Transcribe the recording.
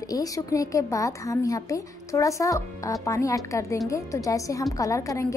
ये सूखने के बाद हम यहाँ पे थोड़ा सा पानी ऐड कर देंगे। तो जैसे हम कलर करेंगे।